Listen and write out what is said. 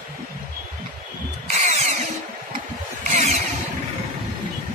(no speech)